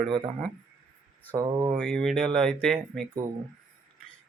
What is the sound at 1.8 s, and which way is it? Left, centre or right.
Speech, centre.